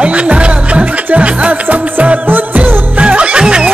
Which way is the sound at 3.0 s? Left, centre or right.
Right.